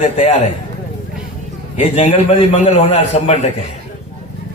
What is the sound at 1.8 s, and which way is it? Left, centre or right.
A man's voice, left.